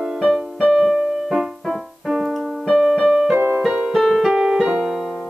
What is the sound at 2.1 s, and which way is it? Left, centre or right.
Keyboard, centre.